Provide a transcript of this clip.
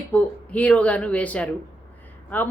హీరోగాను వేశారు. ఆ.